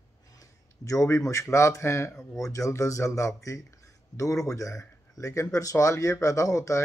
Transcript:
जो भी मुश्किलात हैं वो जल्द अज़ जल्द आपकी दूर हो जाए। लेकिन फिर सवाल ये पैदा होता है।